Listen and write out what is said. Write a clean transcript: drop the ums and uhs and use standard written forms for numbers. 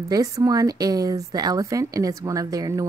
This one is the elephant, and it's one of their new